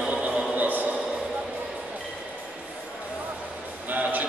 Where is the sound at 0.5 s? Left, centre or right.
Right.